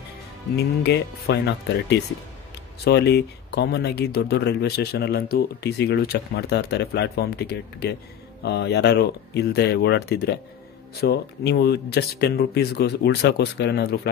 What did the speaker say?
ನಿಮಗೆ ಫೈನ್ ಹಾಕ್ತಾರೆ TC. So ಅಲ್ಲಿ ಕಾಮನ್ ಆಗಿ ದೊಡ್ಡ ದೊಡ್ಡ ರೈಲ್ವೆ ಸ್ಟೇಷನಲ್ಲಂತೂ TCಗಳು ಚೆಕ್ ಮಾಡ್ತಾ ಇರ್ತಾರೆ ಪ್ಲ್ಯಾಟ್ಫಾರ್ಮ್ ಟಿಕೆಟ್ಗೆ ಯಾರು ಇಲ್ಲದೆ ಓಡಾಡ್ತಿದ್ರೆ. ಸೊ ನೀವು ಜಸ್ಟ್ 10 ರುಪೀಸ್ಗೋ ಉಳ್ಸೋಕ್ಕೋಸ್ಕರ ಏನಾದರೂ.